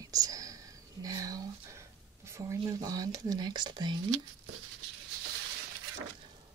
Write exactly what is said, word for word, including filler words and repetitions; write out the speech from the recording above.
Now, before we move on to the next thing,